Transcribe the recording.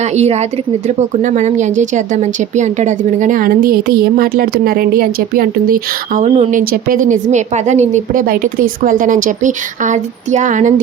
ఈ రాత్రికి నిద్రపోకుండా మనం ఎంజాయ్ చేద్దామని చెప్పి అంటాడు. అది వినగానే ఆనంది అయితే ఏం మాట్లాడుతున్నారండి అని చెప్పి అంటుంది. అవును, నేను చెప్పేది నిజమే, పద నిన్ను ఇప్పుడే బయటకు తీసుకువెళ్తానని చెప్పి ఆదిత్య ఆనంది.